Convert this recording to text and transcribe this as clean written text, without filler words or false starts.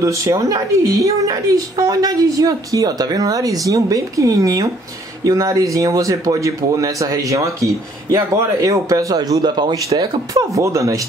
Do céu, um narizinho, um narizinho, um narizinho aqui, ó, tá vendo? Um narizinho bem pequenininho. E o narizinho você pode pôr nessa região aqui. E agora eu peço ajuda para uma esteca. Por favor, dona.